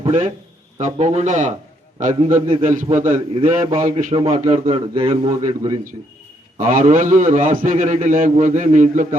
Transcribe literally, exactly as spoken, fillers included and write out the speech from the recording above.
అప్పుడే తప్పకుండా అందరినీ తెలిసిపోతుంది. ఇదే బాలకృష్ణ మాట్లాడతాడు జగన్మోహన్ రెడ్డి గురించి. ఆ రోజు రాజశేఖర రెడ్డి లేకపోతే మీ ఇంట్లో.